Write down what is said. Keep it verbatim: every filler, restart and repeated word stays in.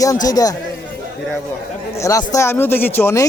আনছে এটা? রাস্তায় আমিও দেখেছি অনেক।